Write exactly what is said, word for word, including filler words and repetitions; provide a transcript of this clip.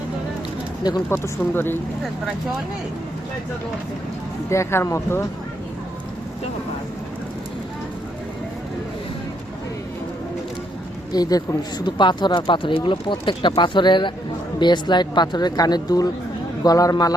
দেখুন কত সুন্দর, এই দেখার মতো। এই দেখুন শুধু পাথর আর পাথর, এগুলো প্রত্যেকটা পাথরের বেসলাইট, পাথরের কানের দুল, গলার মালা।